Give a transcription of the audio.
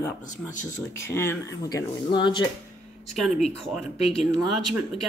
Up as much as we can, and we're going to enlarge it. It's going to be quite a big enlargement we're going.